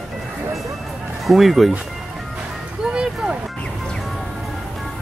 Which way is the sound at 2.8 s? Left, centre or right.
Centre.